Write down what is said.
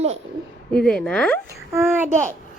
ఇదేనా? అదే.